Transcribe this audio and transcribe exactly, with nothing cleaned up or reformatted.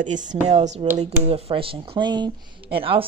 It smells really good, fresh and clean. And also